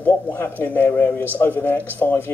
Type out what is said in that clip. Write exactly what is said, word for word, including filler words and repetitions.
What will happen in their areas over the next five years?